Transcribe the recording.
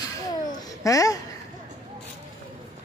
हैं?